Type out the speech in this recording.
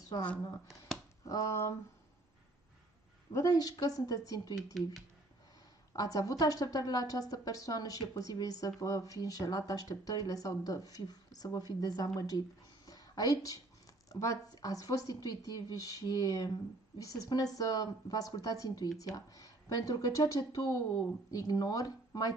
Persoană. Văd aici că sunteți intuitivi. Ați avut așteptări la această persoană și e posibil să vă fi înșelat așteptările sau să vă fi dezamăgit. Aici ați fost intuitivi și vi se spune să vă ascultați intuiția. Pentru că ceea ce tu ignori, mai